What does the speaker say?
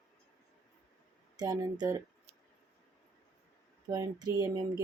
त्यानंतर 0.3 mm.